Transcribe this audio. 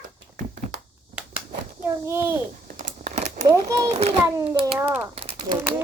여기 네 개 입이라는데요. 네 개?